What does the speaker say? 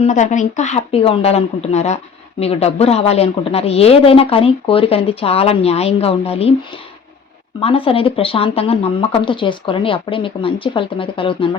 ఉన్న దానికన్నా ఇంకా హ్యాపీగా ఉండాలనుకుంటున్నారా? మీకు డబ్బు రావాలి అనుకుంటున్నారా? ఏదైనా కానీ కోరిక అనేది చాలా న్యాయంగా ఉండాలి. మనసు అనేది ప్రశాంతంగా నమ్మకంతో చేసుకోవాలండి. అప్పుడే మీకు మంచి ఫలితం అయితే కలుగుతుంది అనమాట.